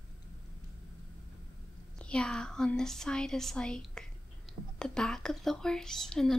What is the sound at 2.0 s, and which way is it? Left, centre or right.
Speech, centre.